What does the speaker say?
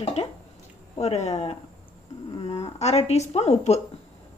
ஒரு அரை டீஸ்பூன் உப்பு.